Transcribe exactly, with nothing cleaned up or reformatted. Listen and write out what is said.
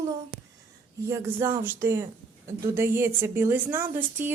Як завжди, додається білизна до стірки.